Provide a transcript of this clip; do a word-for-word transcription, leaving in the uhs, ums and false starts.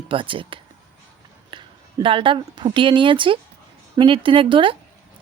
পাঁচেক। ডালটা ফুটিয়ে নিয়েছি মিনিট তিনেক ধরে।